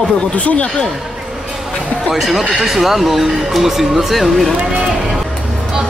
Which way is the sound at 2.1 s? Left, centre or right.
Centre.